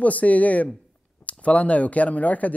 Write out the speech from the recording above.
Você falar, não, eu quero a melhor cadeira.